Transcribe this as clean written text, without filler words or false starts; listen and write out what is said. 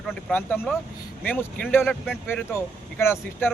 ప్రాంతంలో మేము skill development పేరుతో ఇక్కడ సిస్టర్.